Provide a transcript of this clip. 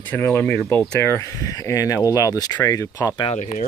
10 millimeter bolt there, and that will allow this tray to pop out of here.